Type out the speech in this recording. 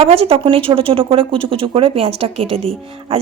ভাজি তখনই ছোট ছোট করে কুচু কুচু করে পেঁয়াজটা কেটে দিই। আর